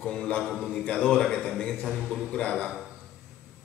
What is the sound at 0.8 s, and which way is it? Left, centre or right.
Speech, centre.